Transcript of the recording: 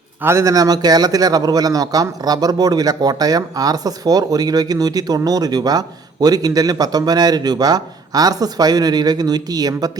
ആദ്യം തന്നെ നമുക്ക് കേരളത്തിലെ റബ്ബർ വില നോക്കാം. റബ്ബർ ബോർഡ് വില കോട്ടയം RSS 4 ഒരു കിലോയ്ക്ക് 190 രൂപ, ഒരു ക്വിന്റലിന് 19,000 രൂപ. RSS 5-ന് ഒരു കിലോയ്ക്ക് 180.